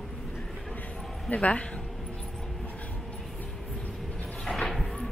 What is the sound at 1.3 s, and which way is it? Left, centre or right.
Speech, left.